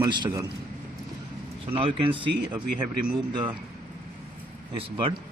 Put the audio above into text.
Struggle. So now you can see we have removed this bud.